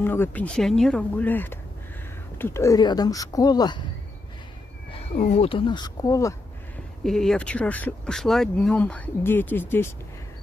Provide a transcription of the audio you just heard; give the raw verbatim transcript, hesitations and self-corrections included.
Много пенсионеров гуляет. Тут рядом школа. Вот она, школа. И я вчера шла днем, дети здесь.